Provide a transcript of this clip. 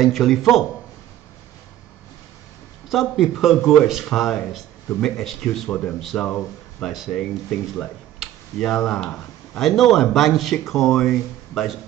Eventually fall. Some people go as far as to make excuse for themselves by saying things like, yeah lah, I know I'm buying shitcoin, but it's